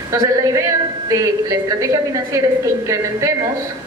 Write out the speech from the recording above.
Entonces, la idea de la estrategia financiera es que incrementemos